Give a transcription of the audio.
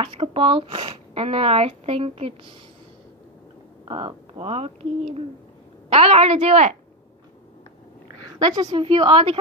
Basketball, and then I think it's walking. I don't know how to do it. Let's just review all the.